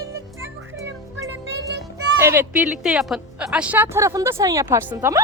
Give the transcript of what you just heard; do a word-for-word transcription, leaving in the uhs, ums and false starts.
Birlikte bakalım bunu birlikte. Evet, birlikte yapın. Aşağı tarafında sen yaparsın, tamam.